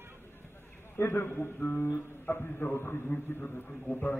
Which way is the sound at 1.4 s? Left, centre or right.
Left.